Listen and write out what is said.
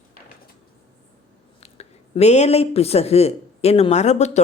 வேலை பிசகு என்னும் மரபு.